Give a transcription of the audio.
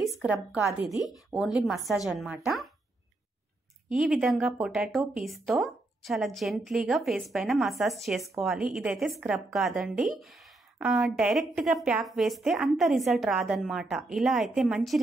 Scrub కాదు ఇది, only massage అనమాట. ఈ విధంగా పొటాటో పీస్తో చాలా జెంట్లీగా ఫేస్ పైన మసాజ్ చేసుకోవాలి. ఇదైతే స్క్రబ్ కాదండి. డైరెక్ట్గా ప్యాక్ వేస్తే అంత రిజల్ట్ రాదనమాట. ఇలా అయితే మంచి